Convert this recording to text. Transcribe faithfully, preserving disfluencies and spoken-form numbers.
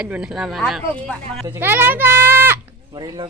Salamat na. Talaga! Marilaw.